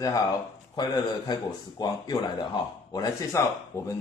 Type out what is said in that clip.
大家好，快乐的开果时光又来了哈！我来介绍我们。